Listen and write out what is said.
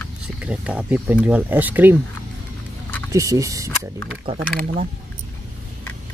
Si kereta api penjual es krim. This is bisa dibuka kan teman-teman.